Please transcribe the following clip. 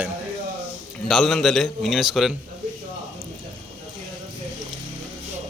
ডাল নেন তাহলে, মিনিমাইজ করেন।